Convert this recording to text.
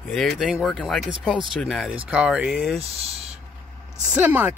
Get everything working like it's supposed to now. This car is semi.